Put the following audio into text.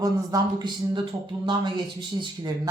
Babanızdan, bu kişinin de toplumdan ve geçmiş ilişkilerinden.